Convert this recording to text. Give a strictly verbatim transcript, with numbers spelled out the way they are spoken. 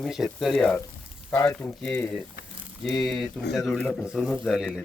तुम्ही शेतकरी आहात, काय तुमची जी तुमच्या जोडीला फसवणूक झालेली आहे?